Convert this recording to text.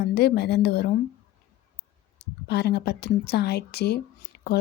வந்து மிதந்து வரும். பாருங்கள், 10 நிமிஷம் ஆயிடுச்சு.